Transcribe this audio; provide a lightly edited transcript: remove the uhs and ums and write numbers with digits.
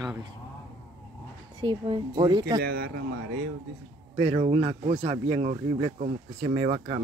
Sí, pues. Ahorita que le agarra mareos, dice. Pero una cosa bien horrible, como que se me va a